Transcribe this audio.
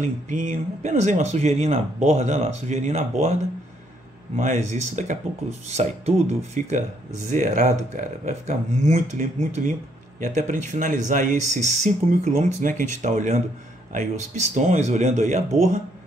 Limpinho, apenas aí uma sujeirinha na borda, olha lá, sujeirinha na borda. Mas isso daqui a pouco sai tudo, fica zerado, cara. Vai ficar muito limpo, muito limpo. E até pra gente finalizar aí esses 5 mil quilômetros, né, que a gente tá olhando aí os pistões, olhando aí a borra.